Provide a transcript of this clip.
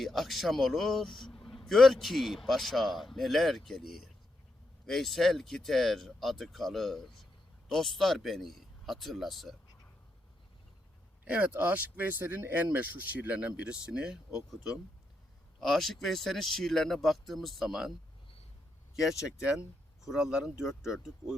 Akşam olur, gör ki başa neler gelir. Veysel gider, adı kalır. Dostlar beni hatırlasın. Evet, Aşık Veysel'in en meşhur şiirlerinden birisini okudum. Aşık Veysel'in şiirlerine baktığımız zaman gerçekten kuralların dört dörtlük.